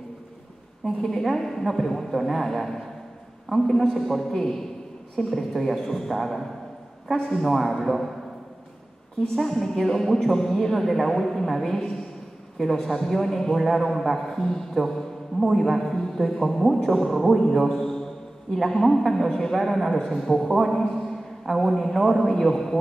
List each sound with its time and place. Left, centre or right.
0.8 s a man's voice: centre
7.2 s a man's voice: centre
7.4 s a man's voice: centre
9.5 s a man's voice: centre